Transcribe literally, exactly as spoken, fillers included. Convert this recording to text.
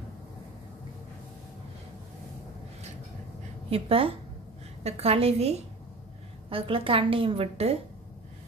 இப்போ கழுவி அதுக்குள்ளே தண்ணியும் விட்டு.